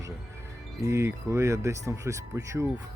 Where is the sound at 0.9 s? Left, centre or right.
Right.